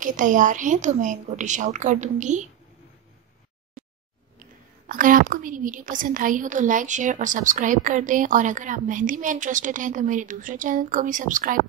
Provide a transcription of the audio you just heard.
के तैयार हैं तो मैं इनको डिश आउट कर दूंगी। अगर आपको मेरी वीडियो पसंद आई हो तो लाइक, शेयर और सब्सक्राइब कर दें। और अगर आप मेहंदी में इंटरेस्टेड हैं तो मेरे दूसरे चैनल को भी सब्सक्राइब।